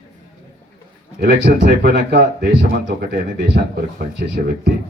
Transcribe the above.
Elections అయిపోయినాక దేశమంతా ఒకటే అని దేశానికి కొరకు పనిచేసే వ్యక్తి.